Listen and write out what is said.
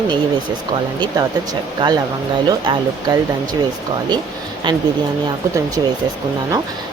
నెయ్యి వేసేసుకోవాలండి. తర్వాత చెక్క, లవంగాయలు, యాలుక్కాయలు దంచి వేసుకోవాలి. అండ్ బిర్యానీ ఆకు తుంచి వేసేసుకున్నాను.